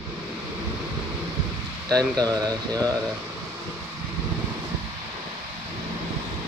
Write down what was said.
Time कहाँ आ रहा है? यहाँ आ रहा है।